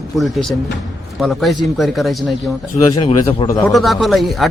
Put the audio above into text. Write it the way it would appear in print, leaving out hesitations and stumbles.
Police station मला काहीच inquiry करायची नाही किंवा काय. सुदर्शन घुलेचा फोटो फोटो दाखवला.